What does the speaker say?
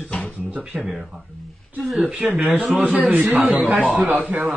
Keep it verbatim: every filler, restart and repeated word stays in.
怎么怎么叫骗别人话什么意思？就是骗别人说出自己卡上的话。就聊天了。